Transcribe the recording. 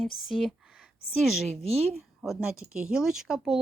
Всі живі, одна тільки гілочка.